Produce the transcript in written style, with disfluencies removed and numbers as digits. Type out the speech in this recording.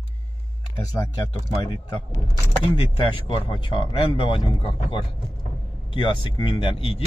Ezt látjátok majd itt a indításkor, hogyha rendben vagyunk, akkor kialszik minden így.